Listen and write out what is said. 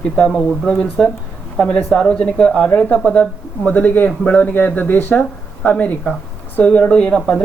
ಪಿತಾಮಹ Woodrow Wilson. ಆಮೇಲೆ ಸಾರ್ವಜನಿಕ ಆಡಳಿತ ಪದ ಮೊದಲಿಗೆ ಬೆಳವಣಿಗೆ ಆದ ದೇಶ ಅಮೆರಿಕ. ಸೊ ಇವೆರಡು ಏನಪ್ಪ ಅಂದರೆ.